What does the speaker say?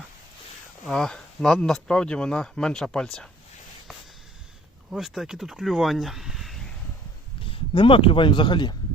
А насправді вона менша пальця. Ось такі тут клювання. Нема клювань взагалі.